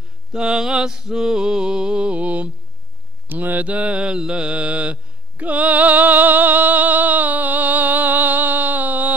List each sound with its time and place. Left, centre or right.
0.3 s a sound: centre
3.3 s mantra: right
5.4 s music: right